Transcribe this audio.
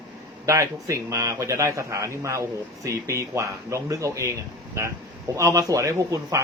ได้ทุกสิ่งมากว่าจะได้คาถานี้มาโอ้โห4 ปีกว่าลองนึกเอาเองอะนะผมเอามาสวดให้พวกคุณฟัง